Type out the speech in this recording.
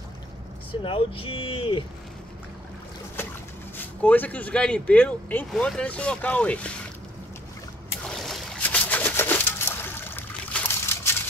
Sinal de coisa que os garimpeiros encontram nesse local aí.